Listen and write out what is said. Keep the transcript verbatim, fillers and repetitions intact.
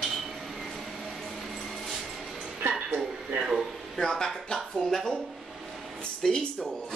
Platform level. We are back at platform level. It's these doors.